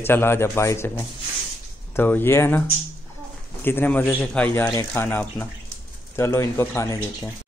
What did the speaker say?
चल आ जा बाहर चलें। तो ये है ना कितने मज़े से खाई जा रहे हैं खाना अपना। चलो इनको खाने देते हैं।